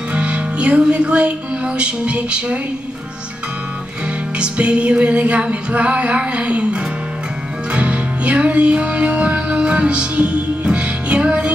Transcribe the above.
You make great in motion pictures, 'cause baby, you really got me blind. You're the only one I wanna see. You're the